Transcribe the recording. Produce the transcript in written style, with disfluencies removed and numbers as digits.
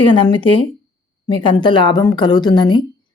నమ్మితే మీకు అంత లాభం కలుగుతుందని.